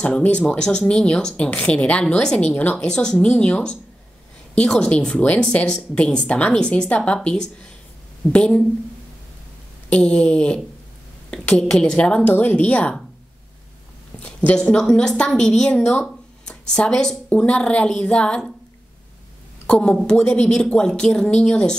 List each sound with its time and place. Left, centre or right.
0.0 s speech: centre
8.3 s speech: centre
9.8 s speech: centre
14.2 s speech: centre
19.6 s speech: centre